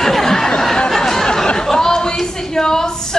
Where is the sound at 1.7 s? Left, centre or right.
Left.